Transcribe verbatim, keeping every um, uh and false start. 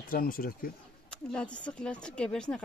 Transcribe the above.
Tıranı sürekli. İlacı sık, ilacı sık gebersin.